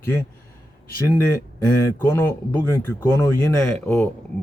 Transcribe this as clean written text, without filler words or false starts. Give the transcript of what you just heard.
Ki. Şimdi bugünkü konu yine o.